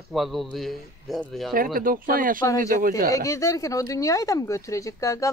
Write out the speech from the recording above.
Vardı o derdi yani. Belki 90 yaşındaydı koca. Giderken o dünyayı da mı götürecek?